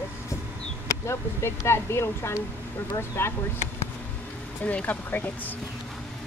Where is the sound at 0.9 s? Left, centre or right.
Left.